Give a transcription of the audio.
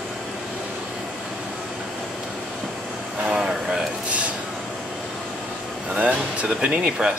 Alright. And then to the panini press.